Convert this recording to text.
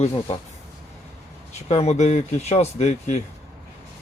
Приблизно так. Чекаємо деякий час, деякі.